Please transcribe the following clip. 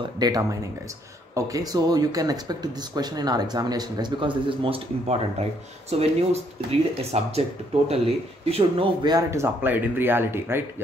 Data mining, guys. Okay, so you can expect this question in our examination, guys, because this is most important, right? So when you read a subject totally, you should know where it is applied in reality, right?